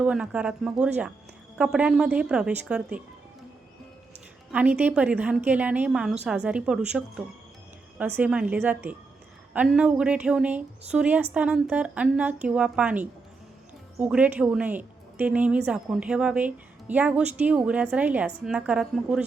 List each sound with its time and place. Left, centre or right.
0.0 s speech: centre
4.5 s speech: centre